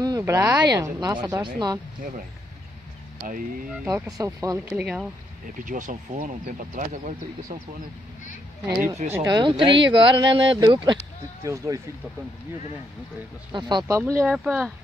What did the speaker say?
O Brian, nossa, adoro esse nome. É, Brian. Aí. Toca sanfona, que legal. Ele pediu a sanfona um tempo atrás, agora tá aí com a sanfona. É, então é um trio agora, né? Dupla. Ter os dois filhos tocando comigo, né? Junto aí. Só falta a mulher pra.